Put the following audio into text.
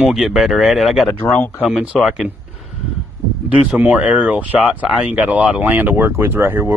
We'll get better at it. I got a drone coming so I can do some more aerial shots. I ain't got a lot of land to work with right here where